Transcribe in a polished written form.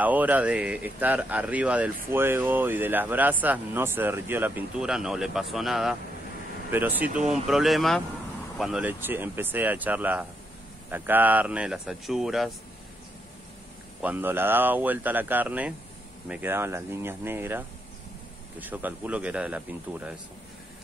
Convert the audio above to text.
Hora de estar arriba del fuego y de las brasas, no se derritió la pintura, no le pasó nada, pero sí tuvo un problema cuando le empecé a echar la carne, las achuras. Cuando la daba vuelta la carne, me quedaban las líneas negras, que yo calculo que era de la pintura eso.